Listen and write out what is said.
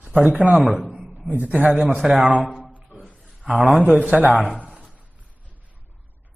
പഠിക്കണം നമ്മൾ. ഇജ്തിഹാദി മസലയാണോ ആണോ എന്ന് ചോദിച്ചാൽ ആണ്.